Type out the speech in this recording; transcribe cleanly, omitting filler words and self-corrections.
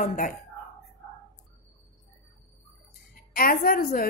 ہوندا ہے۔ As a result.